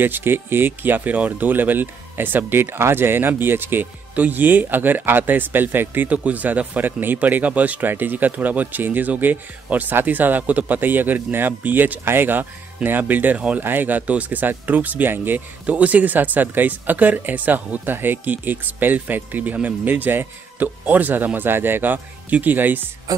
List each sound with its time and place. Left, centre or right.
0.0 s speech: right
23.1 s music: right